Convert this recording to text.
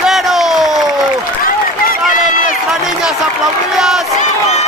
0. Salen nuestras niñas aplaudidas.